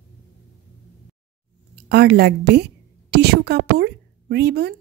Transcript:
আর লাগবে টিস্যু কাপড়, রিবন।